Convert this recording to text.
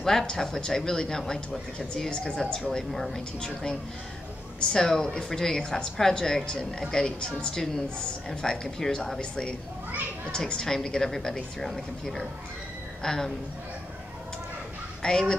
Laptop, which I really don't like to let the kids use because that's really more my teacher thing. So if we're doing a class project and I've got 18 students and 5 computers, obviously it takes time to get everybody through on the computer. I would